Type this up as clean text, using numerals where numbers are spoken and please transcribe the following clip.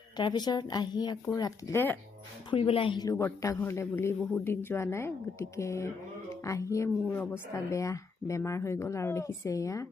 তাৰপিছত আহি আকৌ ৰাতিলৈ ফুৰিবলৈ আহিলোঁ বৰ্তা ঘৰলৈ বুলি, বহুত দিন যোৱা নাই। গতিকে আহিয়ে মোৰ অৱস্থা বেয়া, বেমাৰ হৈ গ'ল আৰু দেখিছে এয়া।